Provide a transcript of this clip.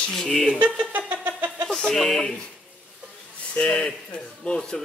5, 6, 7, molto.